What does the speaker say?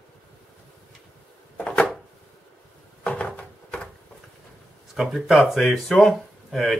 С комплектацией все.